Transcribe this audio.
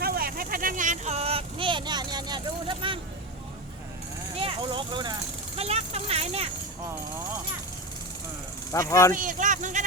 เขาแหวกให้พนักงานออกเนี่ยดูแล้วมั่ง เนี่ย เขาล็อกแล้วนะ มันล็อกตรงไหนเนี่ย อ๋อ ป้าพร เข้าไปอีกรอบนึงก็